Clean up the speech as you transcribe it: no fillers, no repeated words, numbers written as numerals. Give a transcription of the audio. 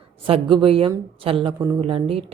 సగ్గుబియ్యం చల్ల పునుగులండి.